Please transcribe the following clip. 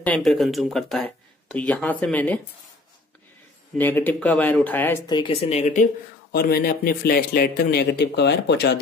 Ampere consume करता है। तो यहाँ से मैंने नेगेटिव का वायर उठाया इस तरीके से नेगेटिव, और मैंने अपनी फ्लैश लाइट तक नेगेटिव का वायर पहुंचा दिया।